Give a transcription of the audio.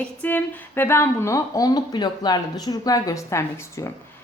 Çektim ve ben bunu onluk bloklarla da çocuklar göstermek istiyorum.